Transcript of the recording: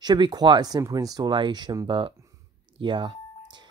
Should be quite a simple installation, but yeah.